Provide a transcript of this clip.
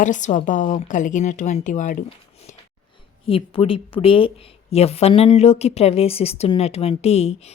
స్వభావం కలిగినటువంటి వాడు. ఇప్పుడిప్పుడే యవ్వనంలోకి ప్రవేశిస్తున్నటువంటి.